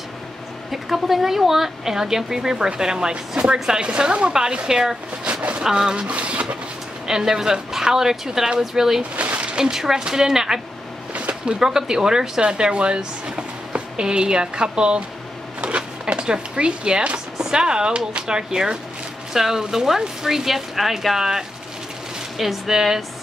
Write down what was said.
Pick a couple things that you want and I'll get them for you for your birthday. And I'm like super excited because some of them were body care. And there was a palette or two that I was really interested in. Now, we broke up the order so that there was a couple extra free gifts. So we'll start here. So the one free gift I got is this.